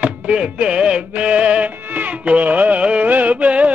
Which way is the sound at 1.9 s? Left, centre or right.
Right.